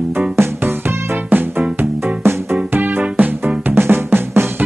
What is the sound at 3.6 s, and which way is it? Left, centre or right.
Drum, right.